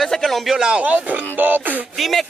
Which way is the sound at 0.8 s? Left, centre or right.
Right.